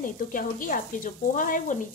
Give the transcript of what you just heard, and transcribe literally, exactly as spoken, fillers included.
नहीं तो क्या होगी, आपके जो पोहा है वो नीचे।